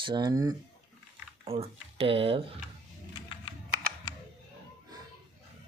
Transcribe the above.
और टैब।